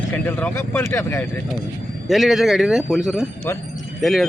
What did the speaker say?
ಕಂಡಿಲ್ಲ ರೊಕ್ಕ ಪಲ್ಟಿ ಆತು ಗಾಡಿ ರೀ. ಹೌದು, ಎಲ್ಲಿ ಹಿಡಿದ್ರಿ ಗಾಡಿ ರೀ ಪೊಲೀಸರು? ಬರ್ರಿ. ಎಲ್ಲಿ?